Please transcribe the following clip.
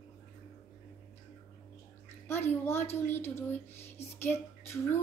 But what you need to do is get through.